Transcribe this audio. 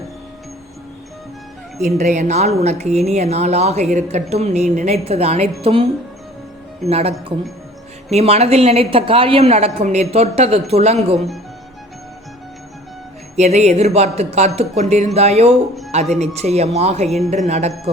இன்றைய நாள் உனக்கு இனிய நாளாக இருக்கட்டும். நீ நினைத்தது அனைத்தும் நடக்கும். நீ மனதில் நினைத்த காரியம் நடக்கும். நீ தொட்டது துலங்கும். எதை எதிர்பார்த்து காத்து கொண்டிருந்தாயோ அது நிச்சயமாக இன்று நடக்கும்.